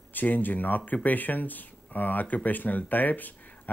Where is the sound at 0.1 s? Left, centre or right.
Left.